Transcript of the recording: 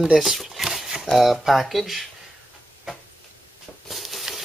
This package.